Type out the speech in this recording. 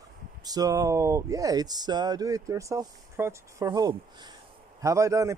So yeah, it's a do-it-yourself project for home. Have I done it